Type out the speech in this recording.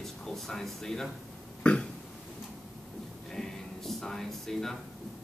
Is cosine theta and sine theta.